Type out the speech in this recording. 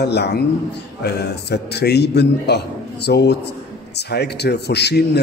Lang vertrieben, so zeigte verschiedene.